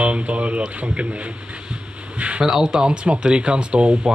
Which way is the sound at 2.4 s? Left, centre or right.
Centre.